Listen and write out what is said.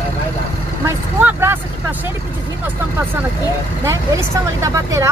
Mas um abraço aqui pra Sheila e pro Divino, nós estamos passando aqui, né? Eles são ali da Bateral.